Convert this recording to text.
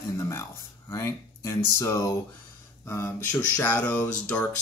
In the mouth, right? And so show shadows, dark.